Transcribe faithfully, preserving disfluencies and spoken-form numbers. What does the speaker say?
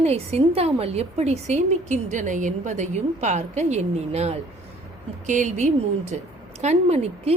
சிந்தாமல் எப்படி சேமிக்கின்றன என்பதையும் பார்க்க எண்ணினாள். கேள்வி மூன்று. கண்மணிக்கு.